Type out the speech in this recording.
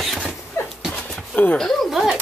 Ooh, look.